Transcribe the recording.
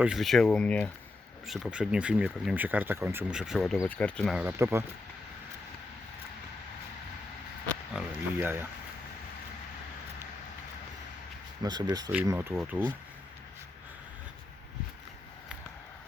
Coś wycięło mnie przy poprzednim filmie, pewnie mi się karta kończy, muszę przeładować kartę na laptopa. Ale i jaja. My sobie stoimy o tu, o tu.